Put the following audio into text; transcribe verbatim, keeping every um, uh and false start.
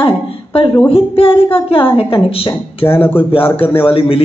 है, पर रोहित प्यारे का क्या है कनेक्शन? क्या है ना, कोई प्यार करने वाली मिली।